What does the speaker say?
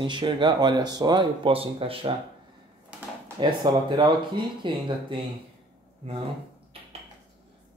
Enxergar, olha só, eu posso encaixar essa lateral aqui, que ainda tem, não.